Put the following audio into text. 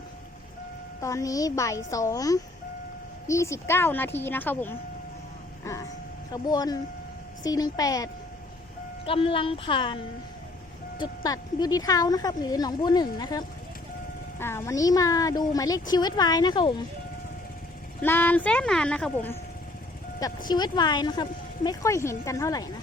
ตอนนี้บ่าย2:29 นาทีนะครับผม ขบวน 418 กำลังผ่าน จุดตัดยูดีทาวน์นะครับ หรือหนองบัวหนึ่งนะครับ วันนี้มาดูหมายเลข QSY นะครับผม นานแสนนานนะครับผม กับ QSY นะครับ ไม่ค่อยเห็นกันเท่าไหร่นะ